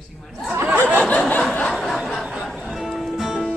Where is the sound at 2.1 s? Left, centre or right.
Centre.